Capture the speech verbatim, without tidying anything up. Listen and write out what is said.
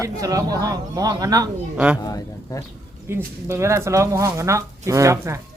กินสลองบ่ห้องบ่ห้องกันเนาะ อ่ะ กินเวลาสลองบ่ห้องกันเนาะคิดจับนะ